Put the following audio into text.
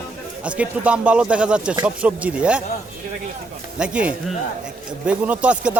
আজকে একটু দাম ভালো দেখা যাচ্ছে সব সবজিরই, হ্যাঁ নাকি? বেগুনও তো আজকে।